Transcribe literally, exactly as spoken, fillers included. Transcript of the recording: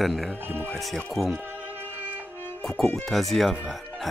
Iharanira Demokarasi ya Kongo, kuko utazi iyo ava.